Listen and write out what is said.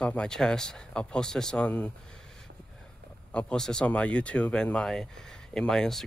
Off my chest. I'll post this on my YouTube and in my Instagram.